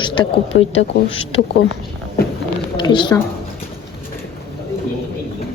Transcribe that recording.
Можете купити таку штуку. Звісно.